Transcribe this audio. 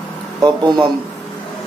Opo, ma'am.